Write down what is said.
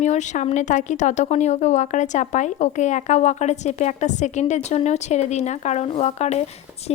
আমি ওর সামনে থাকি ততক্ষণই ওকে ওয়াকারে চাপাই। ওকে একা ওয়াকারে চেপে একটা সেকেন্ডের জন্যেও ছেড়ে দিই না, কারণ ওয়াকারে।